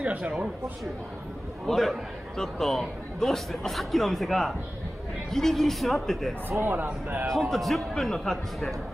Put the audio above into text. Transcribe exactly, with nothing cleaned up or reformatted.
ましたね。俺おかしいな。ここだよね。ちょっとどうして、あ、さっきのお店がギリギリ閉まってて。そうなんだよ。ほんとじゅっぷんのタッチで。